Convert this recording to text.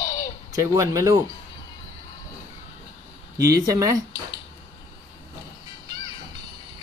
ใช่อ้วนไหมลูก หยีใช่ไหม